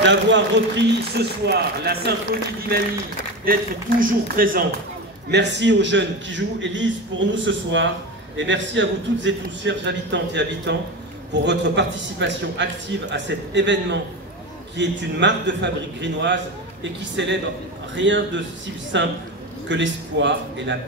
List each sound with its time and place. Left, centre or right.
0.0 s a man's voice: right
4.0 s speech: right
5.3 s a man's voice: right